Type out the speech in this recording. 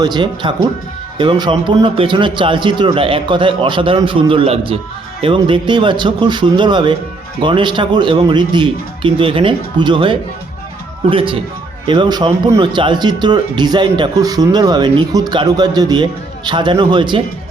হয়েছে ঠাকুর এবং সম্পূর্ণ পেছনের চালচিত্রটা এক কথায় অসাধারণ সুন্দর লাগছে। এবং দেখতেই পাচ্ছ খুব সুন্দরভাবে গণেশ ঠাকুর এবং ঋদ্ধি কিন্তু এখানে পুজো হয়ে উঠেছে এবং সম্পূর্ণ চালচিত্র ডিজাইনটা খুব সুন্দরভাবে নিখুঁত কারুকার্য দিয়ে সাজানো হয়েছে।